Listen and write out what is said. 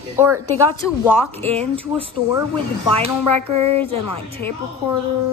Or they got to walk into a store with vinyl records and like tape recorders.